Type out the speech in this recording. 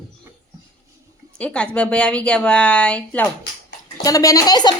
એ કાચબા ભાઈ આવી ગયા ભાઈ. લાવો, ચલો બેને કઈ શબ્દ.